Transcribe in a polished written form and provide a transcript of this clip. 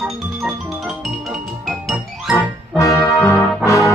(no speech)